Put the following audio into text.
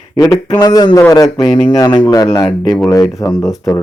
എടുക്കണത് എന്താ പറയുക, ക്ലീനിങ് ആണെങ്കിലും എല്ലാം അടിപൊളിയായിട്ട് സന്തോഷത്തോടെ.